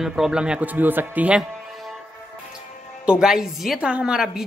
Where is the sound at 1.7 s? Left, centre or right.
Centre.